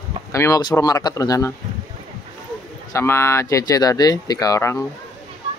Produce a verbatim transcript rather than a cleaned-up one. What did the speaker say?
Kami mau ke supermarket rencana. Sama Cece tadi, tiga orang.